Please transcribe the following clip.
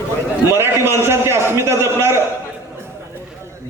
मराठी माणसांची अस्मिता जपणार.